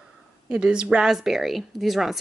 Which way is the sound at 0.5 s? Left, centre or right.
Right.